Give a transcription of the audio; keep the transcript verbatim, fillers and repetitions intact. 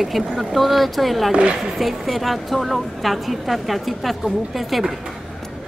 Ejemplo, todo eso de la dieciséis era solo casitas, casitas como un pesebre.